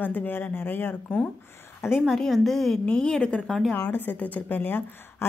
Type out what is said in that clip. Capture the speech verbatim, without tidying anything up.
வந்து வேலை நிறையா இருக்கும். அதே மாதிரி வந்து நெய் எடுக்கிறக்காண்டி ஆடை சேர்த்து வச்சுருப்பேன் இல்லையா?